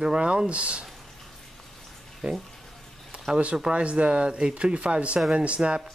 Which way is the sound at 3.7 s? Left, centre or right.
Right.